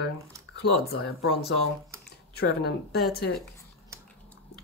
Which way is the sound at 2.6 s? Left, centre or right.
Left.